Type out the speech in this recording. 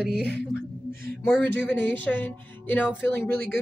More rejuvenation, you know, feeling really good.